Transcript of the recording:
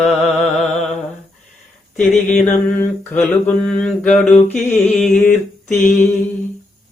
తిరిగినన్ కలుగున్ గడు కీర్తి.